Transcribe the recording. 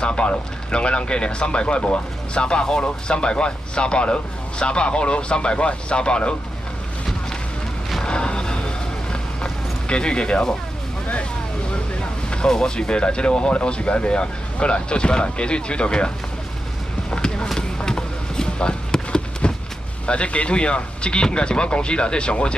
300咯，两个人加尔，300块无啊？300块咯，300块，300咯，300块咯，300块，300咯。鸡腿加起来无？好，我随便来，这个我好，我随便买啊。过来，做一摆来，鸡腿手倒过来。来，来这鸡腿啊，这支应该是我公司内底上好食。